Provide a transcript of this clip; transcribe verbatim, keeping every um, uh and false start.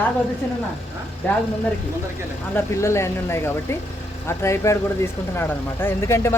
Bag వద్దు చిన్న bag ముందరికి, అందులో పిల్లలు అన్నీ ఉన్నాయి కాబట్టి ఆ ట్రైప్యాడ్ కూడా తీసుకుంటున్నాడు అనమాట. ఎందుకంటే.